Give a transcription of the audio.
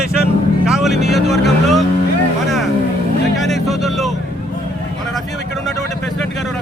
కావలి నియోజకవర్గంలో మన మెకానిక్ సోదరులు మన రఫీ ఇక్కడ ఉన్నటువంటి ప్రెసిడెంట్ గారు.